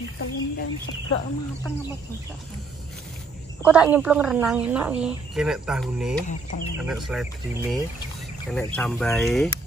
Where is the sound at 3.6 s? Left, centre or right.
Centre.